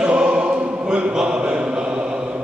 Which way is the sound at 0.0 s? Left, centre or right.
Right.